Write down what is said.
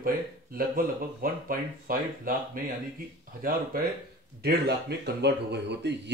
रुपए लगभग 1.5 लाख में, यानी कि 1000 रुपए 1.5 लाख में कन्वर्ट हो गए होते।